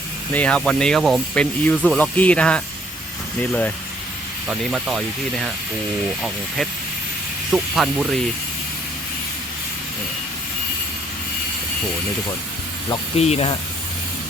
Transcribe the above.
นี่ครับวันนี้ครับผมเป็นอีซูซุล็อกกี้นะฮะ นี่เลย ตอนนี้มาต่ออยู่ที่นะฮะอู่อ่องเพชร สุพรรณบุรี นี่ โอ้โหนี่ทุกคนล็อกกี้นะฮะ